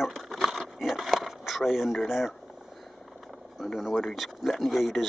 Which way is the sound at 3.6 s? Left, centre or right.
Centre.